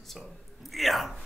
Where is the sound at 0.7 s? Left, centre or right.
Centre.